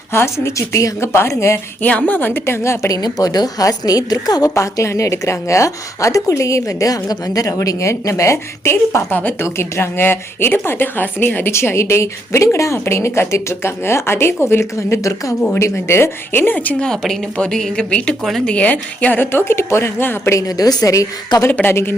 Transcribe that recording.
ஹாசினி சித்தி அங்க பாருங்க, என் அம்மா வந்துட்டாங்க அப்படின்னு போது ஹாசினி துர்காவை பார்க்கலான்னு எடுக்கிறாங்க. அதுக்குள்ளேயே வந்து அங்க வந்த ரவுடிங்க நம்ம தேவி பாப்பாவை தூக்கிடுறாங்க. இதை பார்த்து ஹாசினி அதிர்ச்சி ஆயிட்டே விடுங்கடா அப்படின்னு கத்திட்டு இருக்காங்க. அதே கோவிலுக்கு வந்து துர்காவும் ஓடி வந்து என்ன ஆச்சுங்க அப்படின்னு போது எங்க வீட்டு குழந்தைய யாரோ தூக்கிட்டு போறாங்க அப்படின்னதும் சரி கவலைப்படாதீங்க.